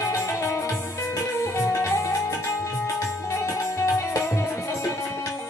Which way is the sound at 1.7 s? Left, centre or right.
Left.